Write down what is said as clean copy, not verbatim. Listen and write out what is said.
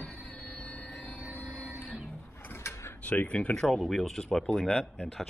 So you can control the wheels just by pulling that and touching.